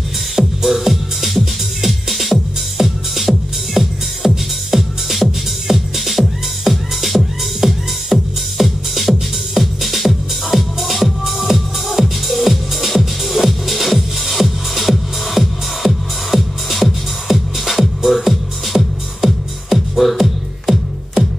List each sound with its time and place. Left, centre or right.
0.7 s music: centre
2.8 s music: centre
3.2 s music: centre